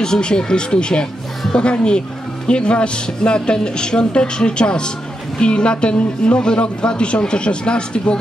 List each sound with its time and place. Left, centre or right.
0.0 s a woman's voice: left